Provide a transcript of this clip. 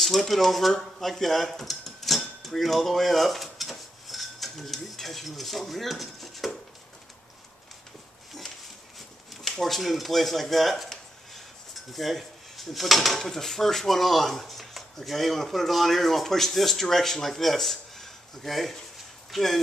Slip it over like that. Bring it all the way up. There's a bit catching on something here. Force it into place like that. Okay, and put the first one on. Okay, you want to put it on here. You want to push this direction like this. Okay, then.